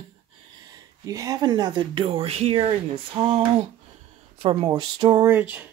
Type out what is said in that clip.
You have another door here in this hall for more storage.